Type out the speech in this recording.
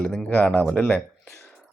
നിങ്ങൾക്ക് കാണാമല്ലോ അല്ലേ?